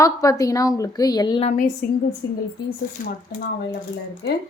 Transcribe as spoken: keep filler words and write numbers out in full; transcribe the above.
பார்த்தீங்கன்னா உங்களுக்கு எல்லாமே single single pieces மட்டும்தான் அவைலபிளாக இருக்குது.